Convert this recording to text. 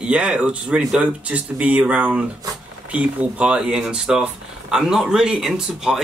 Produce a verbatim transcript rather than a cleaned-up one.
Yeah, it was just really dope just to be around people partying and stuff. I'm not really into partying.